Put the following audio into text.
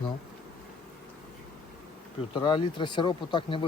Ну. 1,5 літра сиропу так не.